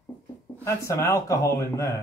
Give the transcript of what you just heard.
Had some alcohol in there.